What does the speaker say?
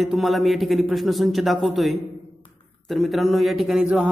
तुम्हाला मी या ठिकाणी प्रश्नसंच दाखवतोय. तर मित्रांनो, या ठिकाणी जो हा